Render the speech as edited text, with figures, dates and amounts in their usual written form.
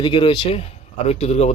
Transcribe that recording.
এদিকে রয়েছে আরও একটি দুর্গা।